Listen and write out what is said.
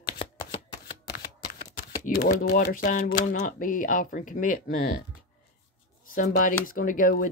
You or the water sign will not be offering commitment. Somebody's going to go with